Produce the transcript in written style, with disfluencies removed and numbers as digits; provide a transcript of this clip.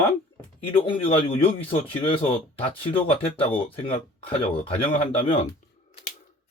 이리 옮겨가지고 여기서 치료해서 다 치료가 됐다고 생각하자고요. 가정을 한다면.